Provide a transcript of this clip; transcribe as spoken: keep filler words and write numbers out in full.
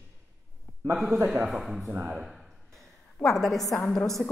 Ma che cos'è che la fa funzionare? Guarda Alessandro, secondo